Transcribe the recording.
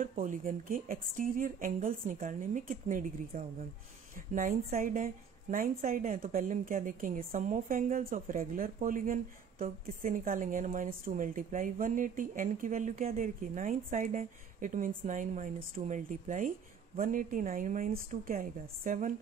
Polygon के exterior angles निकालने में कितने डिग्री का होगा। 9 साइड है, 9 साइड है तो पहले हम क्या देखेंगे, sum of angles of regular polygon, तो किससे निकालेंगे, n minus 2 multiply 180। n की वैल्यू क्या दे रखी है, 9 साइड है, it means 9 minus 2 multiply 180, 9 minus 2 क्या आएगा, 7।